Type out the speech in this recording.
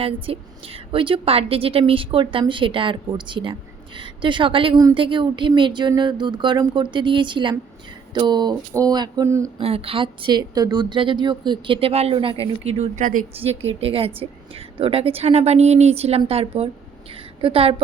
লাগছে। ওই যে পার ডে যেটা মিস করতাম সেটা আর করছি না। তো সকালে ঘুম থেকে উঠে মেয়ের জন্য দুধ গরম করতে দিয়েছিলাম, তো ও এখন খাচ্ছে। তো দুধটা যদিও খেতে পারলো না, কেন কি দুধটা দেখছি যে কেটে গেছে, তো ওটাকে ছানা বানিয়ে নিয়েছিলাম। তারপর।